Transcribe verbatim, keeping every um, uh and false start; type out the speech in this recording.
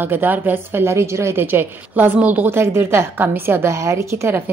Əlaqədar vəzifələri icra edəcək. Lazım olduğu təqdirdə komissiyada hər iki tərəfin.